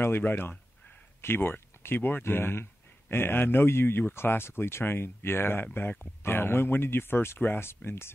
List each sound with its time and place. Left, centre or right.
0.0 s speech: left